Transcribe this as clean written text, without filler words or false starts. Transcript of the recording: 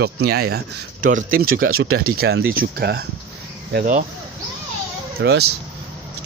Joknya ya, door tim juga sudah diganti juga ya toh. Terus.